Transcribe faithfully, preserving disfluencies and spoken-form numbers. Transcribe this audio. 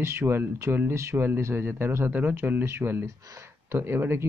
চুয়াল্লিশ, চল্লিশ চুয়াল্লিশ হয়েছে, তেরো সতেরো চল্লিশ চুয়াল্লিশ। তো এবারে কি?